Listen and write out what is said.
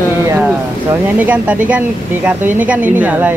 Iya, soalnya ini kan tadi kan di kartu ini kan ini nyala.